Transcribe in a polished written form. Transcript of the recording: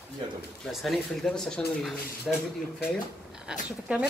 بس هنقفل ده بس عشان ده فيديو كفاية. شوف الكاميرا.